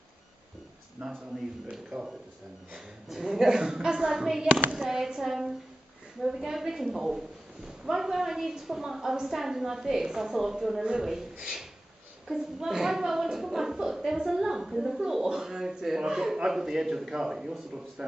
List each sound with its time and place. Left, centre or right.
1.0 s a man's voice: right
12.3 s a woman's voice: centre